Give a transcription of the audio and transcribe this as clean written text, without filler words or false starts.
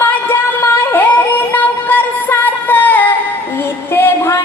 माझ्या माहेरी नोकर सात, इथे.